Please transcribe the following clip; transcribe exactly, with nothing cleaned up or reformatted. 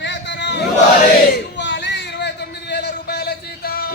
వేతనం ఇవ్వాలి. ఇరవై తొమ్మిది వేల రూపాయల జీతం.